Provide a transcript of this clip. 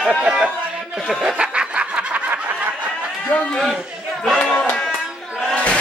Johnny.